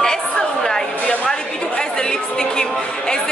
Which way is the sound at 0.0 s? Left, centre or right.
Centre.